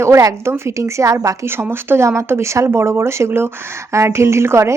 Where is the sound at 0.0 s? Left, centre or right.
Right.